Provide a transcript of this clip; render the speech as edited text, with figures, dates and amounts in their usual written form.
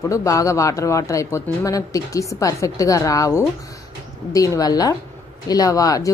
బాగా water water అయిపోతుంది, మనకు టిక్కీస్ పర్ఫెక్ట్గా రావు. దీనివల్ల ఇలా.